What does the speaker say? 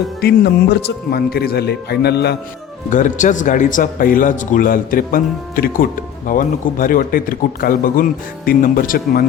3 नंबरचंच मानकरी झाले फायनलला. घरच्याच गाडीचा पहिलाच गुलाल, 53 त्रिकूट. भावांनो, खूप भारी वाटते त्रिकूट काल बघून. 3 नंबरचे मान.